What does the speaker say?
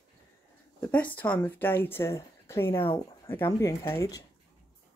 The best time of day to clean out a Gambian cage.